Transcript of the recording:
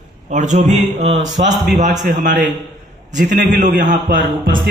और जो भी स्वास्थ्य विभाग से हमारे जितने भी लोग यहाँ पर उपस्थित।